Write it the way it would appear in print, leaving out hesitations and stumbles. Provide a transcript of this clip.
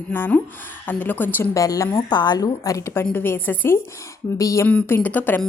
అందులో కొంచెం బెల్లము, పాలు, అరటిపండు వేసేసి బియ్యం పిండితో.